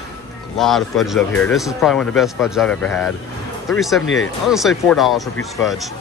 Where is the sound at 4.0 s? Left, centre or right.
Left.